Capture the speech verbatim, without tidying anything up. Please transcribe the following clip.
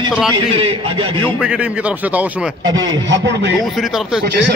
Rathi UP की team की तरफ से था उसमें, अभी हापुड़ में दूसरी तरफ से।